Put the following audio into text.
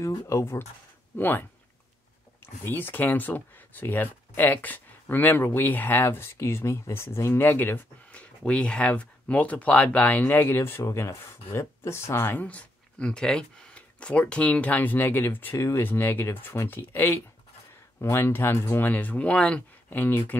2 over 1. These cancel, so you have x. Remember, we have, excuse me, this is a negative. We have multiplied by a negative, so we're going to flip the signs, okay? 14 times negative 2 is negative 28. 1 times 1 is 1, and you can